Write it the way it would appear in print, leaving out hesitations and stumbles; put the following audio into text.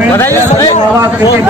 आवाज।